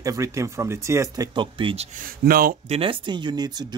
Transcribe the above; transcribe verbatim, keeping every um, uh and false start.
Everything from the T S Tech Talk page. Now, the next thing you need to do